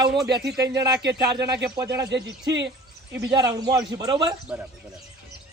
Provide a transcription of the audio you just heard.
રાઉન્ડમાં 2 થી 3 જણા કે 4 જણા કે 5 જણા જે જીતશે એ બીજા રાઉન્ડમાં આવશે, બરોબર? બરાબર.